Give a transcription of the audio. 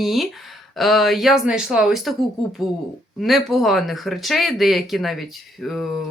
Ні. Я знайшла ось таку купу непоганих речей, деякі навіть.